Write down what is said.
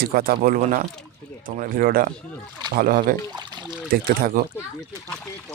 কথা বলবো না, তোমরা ভিডিওটা ভালোভাবে দেখতে থাকো।